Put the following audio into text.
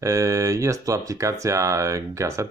Jest tu aplikacja gazeta.